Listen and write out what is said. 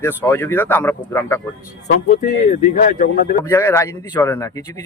সহযোগিতাতে আমরা প্রোগ্রামটা করছি। সম্প্রতি দীঘায় জগন্নাথ সব জায়গায় রাজনীতি চলে না, কিছু কিছু।